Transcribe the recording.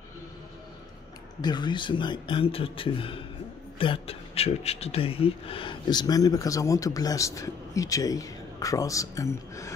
The reason I entered to that church today is mainly because I want to bless EJ cross and